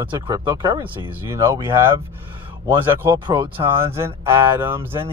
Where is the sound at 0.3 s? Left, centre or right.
Centre.